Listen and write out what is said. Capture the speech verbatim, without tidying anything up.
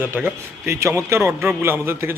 টাকা। তো এই চমৎকার ওয়ার্ড্রপগুলো আমাদের থেকে।